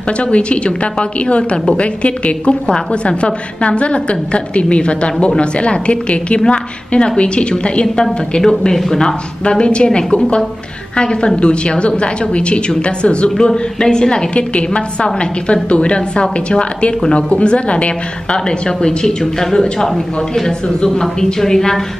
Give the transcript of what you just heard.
Và cho quý chị chúng ta coi kỹ hơn toàn bộ cái thiết kế cúc khóa của sản phẩm làm rất là cẩn thận tỉ mỉ và toàn bộ nó sẽ là thiết kế kim loại, nên là quý chị chúng ta yên tâm về cái độ bền của nó. Và bên trên này cũng có hai cái phần túi chéo rộng rãi cho quý chị chúng ta sử dụng luôn. Đây sẽ là cái thiết kế mặt sau này, cái phần túi đằng sau, cái họa tiết của nó cũng rất là đẹp, để cho quý chị chúng ta lựa chọn mình có thể là sử dụng mặc đi chơi đi làm.